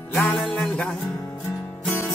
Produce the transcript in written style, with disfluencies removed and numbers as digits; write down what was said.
La la la la.